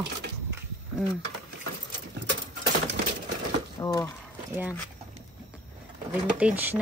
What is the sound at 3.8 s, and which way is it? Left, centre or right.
Speech, centre.